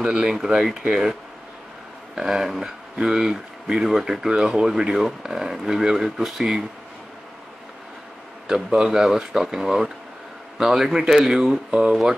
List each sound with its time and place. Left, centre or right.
0.0 s speech: centre
2.1 s speech: centre
8.5 s speech: centre